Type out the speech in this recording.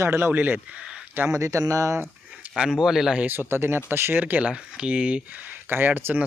झाडं लावलेली आहेत त्यामध्ये त्यांना अनुभव आलेला आहे. स्वतः त्यांनी आत्ता शेअर केला की काही अडचण.